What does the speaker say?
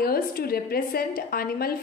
To represent animal.